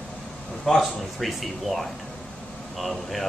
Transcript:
Approximately 3 feet wide. We have